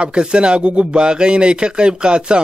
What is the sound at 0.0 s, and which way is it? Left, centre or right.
Speech, right.